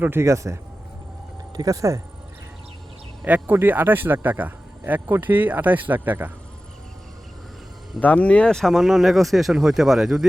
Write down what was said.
ঠিক আছে, ঠিক আছে। 1 কোটি 28 লাখ টাকা, 1 কোটি 28 লাখ টাকা দাম নিয়ে সামান্য নেগোসিয়েশন হইতে পারে যদি।